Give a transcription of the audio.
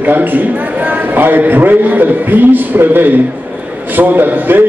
Country, I pray that peace prevail so that they